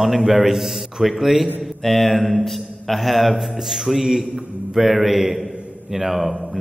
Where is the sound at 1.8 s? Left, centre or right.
Centre.